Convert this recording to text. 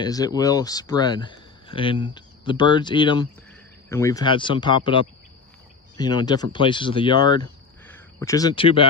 Is it will spread, and the birds eat them, and we've had some pop it up, you know, in different places of the yard, which isn't too bad.